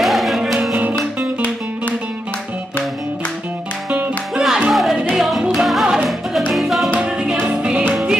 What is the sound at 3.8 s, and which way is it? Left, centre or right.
Music, right.